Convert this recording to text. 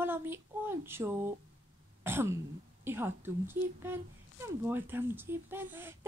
Valami olcsó ihattunk képben, nem voltam képben.